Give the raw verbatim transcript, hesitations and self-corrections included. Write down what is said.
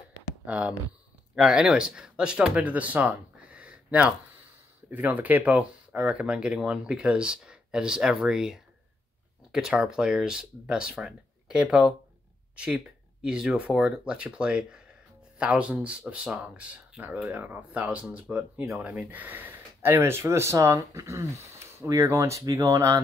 Um, all right, anyways, let's jump into the song. Now, if you don't have a capo, I recommend getting one because that is every guitar player's best friend. Capo, cheap, easy to afford, lets you play thousands of songs. Not really, I don't know, thousands, but you know what I mean. Anyways, for this song, we are going to be going on